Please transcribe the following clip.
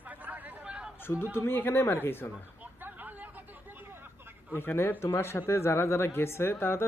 শুধু তুমি এখানে মার খাইছো না, এখানে তোমার সাথে যারা যারা গেছে তারা তো।